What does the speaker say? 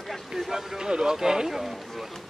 Oké.